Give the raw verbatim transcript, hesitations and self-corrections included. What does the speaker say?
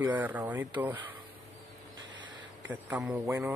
Fila de rabanitos que están muy buenos.